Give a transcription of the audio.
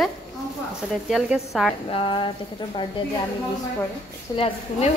তাৰপিছত এতিয়ালৈকে ছাৰ, তেখেতৰ বাৰ্থডে যে আমি উইচ কৰিম। একচুৱেলি আজি কোনেও।